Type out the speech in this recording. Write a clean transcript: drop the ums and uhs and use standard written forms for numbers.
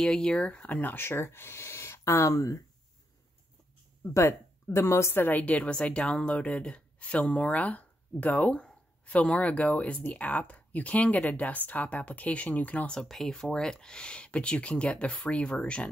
A year. I'm not sure. But the most that I did was I downloaded FilmoraGo. FilmoraGo is the app. You can get a desktop application. You can also pay for it, but you can get the free version.